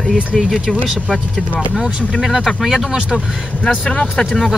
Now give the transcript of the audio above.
Если идете выше, платите 2. Ну, в общем, примерно так. Но я думаю, что нас все равно, кстати, много.